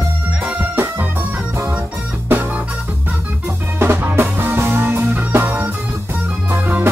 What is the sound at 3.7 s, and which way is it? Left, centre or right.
Music, right.